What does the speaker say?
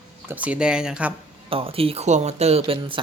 กับสีแดงนะครับ ต่อที่ขั้วมอเตอร์เป็น